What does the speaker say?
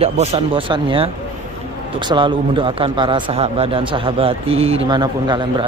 Tidak bosan-bosannya untuk selalu mendoakan para sahabat dan sahabati dimanapun kalian berada.